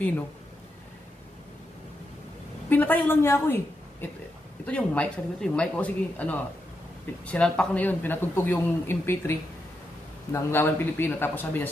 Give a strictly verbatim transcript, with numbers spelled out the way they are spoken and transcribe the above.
Pilipino. Pinatayo lang niya ako eh. Ito, ito yung mic, sabi ko, ito yung mic. O sige, ano, sinalpak na yun, pinatugtog yung M P three ng Laban Pilipino. Tapos sabi niya,